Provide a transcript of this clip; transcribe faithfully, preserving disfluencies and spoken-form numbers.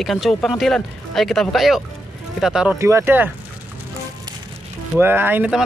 Ikan cupang Dilan. Ayo kita buka yuk. Kita taruh di wadah. Wah, ini teman.